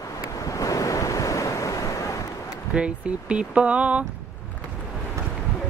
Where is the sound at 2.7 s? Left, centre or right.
Centre.